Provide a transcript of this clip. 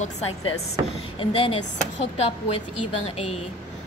Looks like this, and then it's hooked up with even a